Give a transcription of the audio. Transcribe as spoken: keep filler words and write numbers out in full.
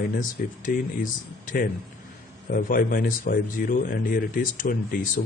Minus fifteen is ten. Uh, five minus five, zero, and here it is twenty. So.